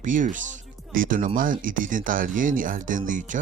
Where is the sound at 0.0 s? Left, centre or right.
Right.